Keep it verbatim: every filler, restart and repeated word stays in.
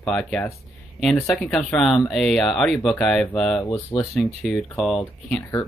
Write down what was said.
Podcast. And the second comes from a uh, audiobook I've uh, was listening to called Can't Hurt.